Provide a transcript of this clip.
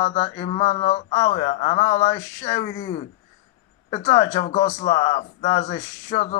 Emmanuel Awia, and I'll share with you the touch of God's love. That's a short.